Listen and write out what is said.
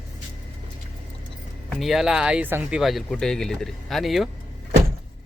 नियाला आई सांगती पाहिजे कुठेही गेली तरी. आणि यो.